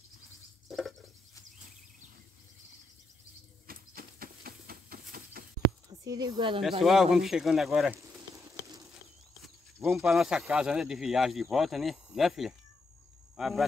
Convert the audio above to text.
Pessoal, vamos chegando agora. Vamos para nossa casa, né? De viagem de volta, né? Né, filha? Um abraço.